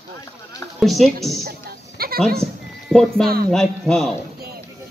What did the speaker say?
Number 6, Hans Portman like foul.